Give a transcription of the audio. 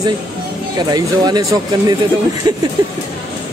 क्या रईसों वाले शौक करने थे तुम।